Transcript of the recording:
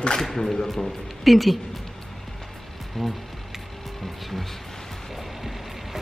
Ce filmezi acolo? Dinții. Mulțumesc.